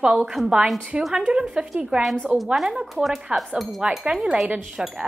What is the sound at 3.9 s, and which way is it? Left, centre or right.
Speech, centre.